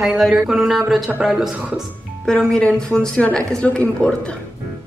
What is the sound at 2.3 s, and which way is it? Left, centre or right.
A woman's voice, centre.